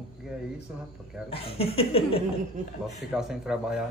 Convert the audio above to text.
Que é isso, rapaz? Quero sim. Posso ficar sem trabalhar.